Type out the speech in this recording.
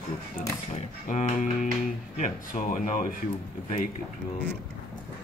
Group, that's fine. Yeah, so now if you bake, it will.